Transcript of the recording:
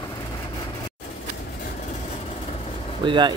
We got